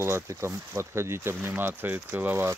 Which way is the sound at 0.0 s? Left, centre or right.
Right.